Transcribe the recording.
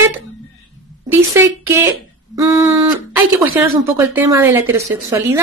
Dice que hay que cuestionarse un poco el tema de la heterosexualidad.